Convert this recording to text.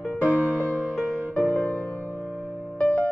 (no speech)